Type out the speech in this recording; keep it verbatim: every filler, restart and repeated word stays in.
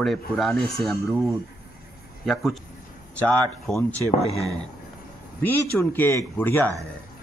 बड़े पुराने से अमरूद या कुछ चाट खोमचे हैं। बीच उनके एक बुढ़िया है।